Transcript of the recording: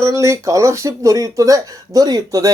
Scholarship ದೊರೆಯುತ್ತದೆ.